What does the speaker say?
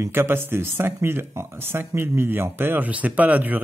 Une capacité de 5000 mAh. Je sais pas la durée.